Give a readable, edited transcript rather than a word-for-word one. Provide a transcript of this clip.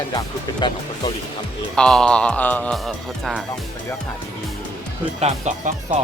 นด์ดังคือเป็นแบรนด์ของคนเกาหลีทำเอง อ๋อเออเออเออเข้าใจ ต้องไปเลือกหาดีๆ คือตามซอกซอกซอย